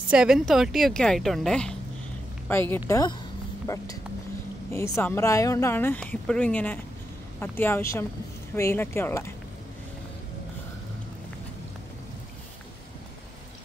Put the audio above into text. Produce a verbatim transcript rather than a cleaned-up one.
Seven thirty ഒക്കെ ആയിട്ടുണ്ട് വൈകിട്ട്. ബട്ട് ഈ സമ്മർ ആയതുകൊണ്ടാണ് ഇപ്പോഴും ഇങ്ങനെ അത്യാവശ്യം വെയിലൊക്കെ ഉള്ളത്.